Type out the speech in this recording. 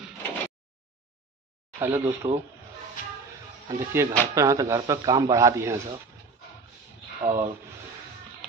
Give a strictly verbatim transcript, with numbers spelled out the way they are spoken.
Hello दोस्तों, हम देखिए घर पर हैं तो घर पर काम बढ़ा दिए हैं सब। और।